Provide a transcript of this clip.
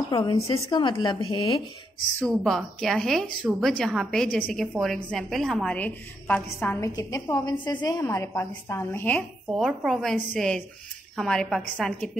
Provinces का मतलब है सूबा। क्या है? सूबा, जहाँ पे जैसे कि फॉर एग्जांपल हमारे पाकिस्तान में कितने प्रोविंसेस हैं? हमारे पाकिस्तान में है 4 प्रोविंसेस। हमारे पाकिस्तान कितने